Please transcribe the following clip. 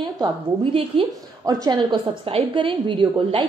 तो आप वो भी देखिए और चैनल को सब्सक्राइब करें, वीडियो को लाइक।